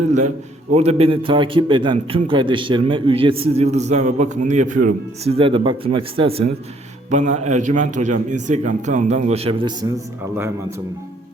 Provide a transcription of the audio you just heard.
Orada beni takip eden tüm kardeşlerime ücretsiz yıldızname bakımını yapıyorum. Sizler de baktırmak isterseniz bana Ercüment Hocam Instagram kanalından ulaşabilirsiniz. Allah'a emanet olun.